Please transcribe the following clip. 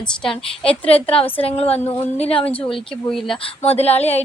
വെച്ചിട്ടാണ്. എത്ര എത്ര അവസരങ്ങൾ വന്നു, ഒന്നിലും അവൻ ജോലിക്ക് പോയില്ല. മുതലാളിയായിട്ട്.